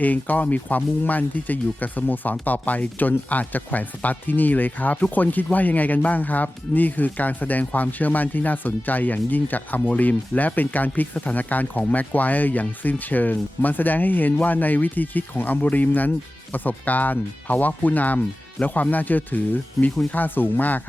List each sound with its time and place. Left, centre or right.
0.0 s speech: left